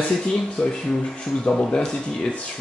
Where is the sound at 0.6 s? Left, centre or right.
Centre.